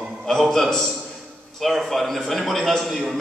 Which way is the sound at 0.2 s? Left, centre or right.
Centre.